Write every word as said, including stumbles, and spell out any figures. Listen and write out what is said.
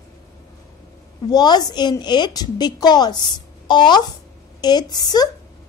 Was in it because of its.